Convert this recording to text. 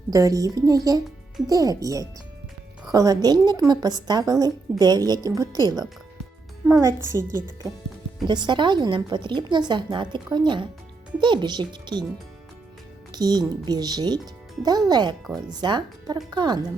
Дорівнює 9. В холодильник ми поставили 9 бутилок. Молодці, дітки. До сараю нам потрібно загнати коня. Де біжить кінь? Кінь біжить далеко за парканом.